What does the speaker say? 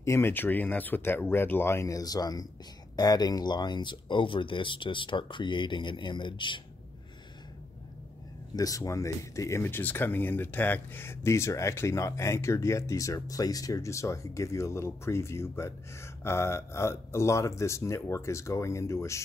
Imagery, and that's what that red line is. I'm adding lines over this to start creating an image. This one, the image is coming into tact. These are actually not anchored yet. These are placed here just so I could give you a little preview, but a lot of this knitwork is going into a